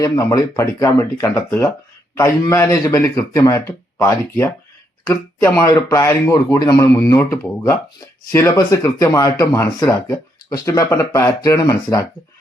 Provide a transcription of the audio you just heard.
നമ്മൾ പഠിക്കാൻ വേണ്ടി കണ്ടെത്തുക. ടൈം മാനേജ്മെന്റ് കൃത്യമായിട്ട് പാലിക്കുക. കൃത്യമായൊരു പ്ലാനിങ്ങോട് കൂടി നമ്മൾ മുന്നോട്ട് പോവുക. സിലബസ് കൃത്യമായിട്ട് മനസ്സിലാക്കുക. ക്വസ്റ്റ്യൻ പേപ്പറിന്റെ പാറ്റേൺ മനസ്സിലാക്കുക.